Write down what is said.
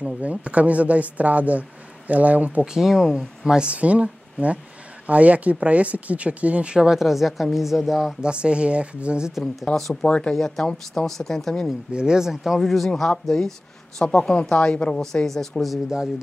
90. A camisa da Strada, ela é um pouquinho mais fina, né? Aí aqui para esse kit aqui a gente já vai trazer a camisa da CRF 230. Ela suporta aí até um pistão 70 mm, beleza? Então é um videozinho rápido aí, só para contar aí para vocês a exclusividade.